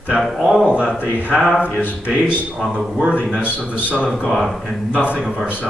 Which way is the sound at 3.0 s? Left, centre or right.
Right.